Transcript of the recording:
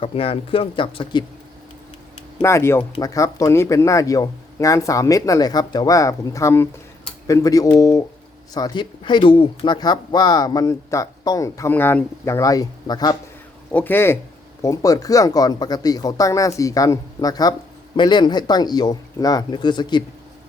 กับงานเครื่องจับสะกิด หน้าเดียวนะครับ ตัวนี้เป็นหน้าเดียวงาน 3 เม็ดนั่นแหละครับ แต่ว่าผมทำเป็นวิดีโอสาธิตให้ดูนะครับว่ามันจะต้องทำงานอย่างไรนะครับ โอเค ผมเปิดเครื่องก่อนปกติเขาตั้งหน้า4กันนะครับ ไม่เล่นให้ตั้งเอี่ยวนะนี่คือสกิด